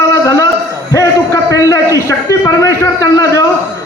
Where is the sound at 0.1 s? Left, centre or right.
Left.